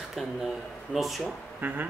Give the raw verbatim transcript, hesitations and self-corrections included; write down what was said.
Certaines notions. Mhm.